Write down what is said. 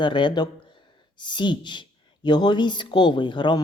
Осередок Січ. Його військовий громадський.